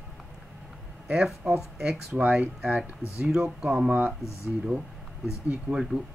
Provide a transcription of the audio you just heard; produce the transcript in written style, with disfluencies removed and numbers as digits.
F of xy at 0 comma 0 is equal to